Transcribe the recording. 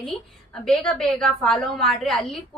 ಬೇಗ ಬೇಗ ಫಾಲೋ ಮಾಡ್ರಿ ಅಲ್ಲಿ.